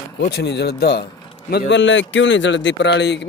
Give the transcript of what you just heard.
कुछ नहीं जलदा। मतलब क्यों नहीं जलदी पराली?